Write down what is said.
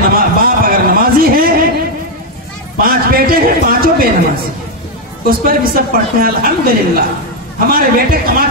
बाप अगर नमाजी है, 5 बेटे हैं, पांचों बेनमाजी, उस पर भी सब पढ़ते हैं अल्हम्दुलिल्लाह हमारे बेटे कमा।